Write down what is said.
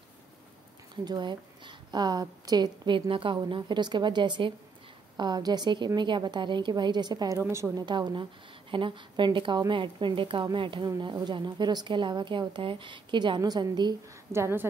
जो है चेत वेदना का होना। फिर उसके बाद जैसे कि मैं क्या बता रहे हैं कि भाई जैसे पैरों में शून्यता होना, है ना, पिंडिकाओं में ऐंठन होना हो जाना। फिर उसके अलावा क्या होता है कि जानु संधि।